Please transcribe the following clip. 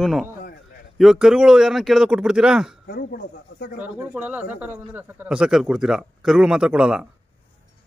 ಇವಾಗ ಕರುಗಳು ಯಾರನ್ನ ಕೇಳಿದ್ರೆ ಕೊಟ್ಬಿಡ್ತೀರಾ? ಕರುಗಳು ಕೊಡಲ್ಲ, ಹಸ ಕರು ಬಂದ್ರೆ ಹಸ ಕರು. ಹೊಸ ಕರು ಕೊಡ್ತೀರಾ, ಕರುಗಳು ಮಾತ್ರ ಕೊಡಲ್ಲ.